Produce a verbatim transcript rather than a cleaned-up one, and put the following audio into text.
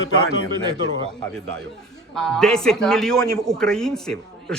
По автомобільних дорогах. Відповідаю. десять мільйонів українців.